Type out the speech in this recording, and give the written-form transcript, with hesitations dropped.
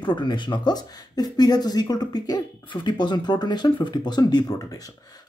Deprotonation occurs. If pH is equal to pK, 50% protonation, 50% deprotonation.